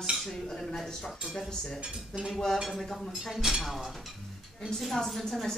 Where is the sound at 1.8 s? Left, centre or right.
Right.